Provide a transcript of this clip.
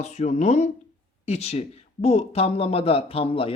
İstasyonun içi. Bu tamlamada tamla.